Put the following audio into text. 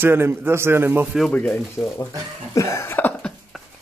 That's the only muff you'll be getting shortly.